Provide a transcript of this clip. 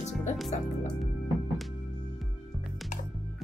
வச்சு கூட சாப்பிடலாம்.